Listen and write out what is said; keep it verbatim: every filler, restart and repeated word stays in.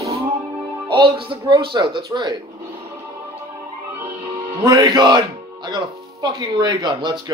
Oh, it's the gross out. That's right. Ray gun! I got a fucking ray gun. Let's go.